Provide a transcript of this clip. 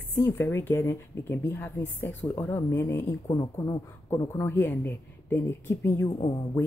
See very getting they can be having sex with other men in kono kono kono kono here and there. Then they keeping you on way.